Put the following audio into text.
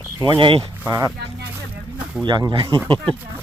หัวใหญ่ปาด ยางใหญ่เลยพี่น้อง กูยางใหญ่